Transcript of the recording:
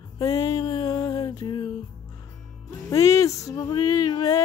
I do. Please,